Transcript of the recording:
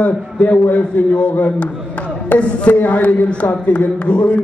Der U11 Junioren SC Heiligenstadt gegen Grün.